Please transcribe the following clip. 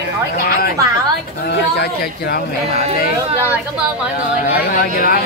Hỏi cả đi bà ơi, cho tôi vô. Cho Loan nghỉ mệt đi. Được rồi, cảm ơn mọi người. Cảm ơn chị Loan.